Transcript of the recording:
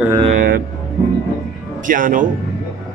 Piano.